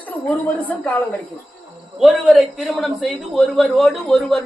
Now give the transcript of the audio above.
ஒரு வருஷம் காலம் கழிக்கணும். ஒருவரை திருமணம் செய்து ஒருவரோடு ஒருவர்.